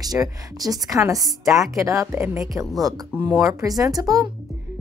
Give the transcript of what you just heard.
Just to kind of stack it up and make it look more presentable.